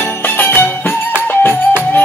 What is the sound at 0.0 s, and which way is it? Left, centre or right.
Music, left.